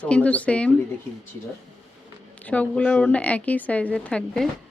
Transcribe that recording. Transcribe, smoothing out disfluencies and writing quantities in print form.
কিন্তু সেম। দেখিয়ে দিচ্ছি এটা। সবগুলোর ওড়না একই সাইজে থাকবে।